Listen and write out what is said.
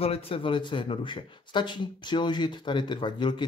Velice, velice jednoduše. Stačí přiložit tady ty dva dílky.